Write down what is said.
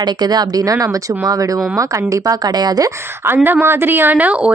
கிடைக்குது அப்படின்னா நம்ம சும்மா விடுவோமா? கண்டிப்பாக கிடையாது. அந்த மாதிரியான ஒரு